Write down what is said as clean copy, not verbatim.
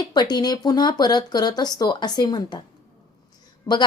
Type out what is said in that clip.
पटीने पुन्हा परत करत असतो असे म्हणतात. बघा.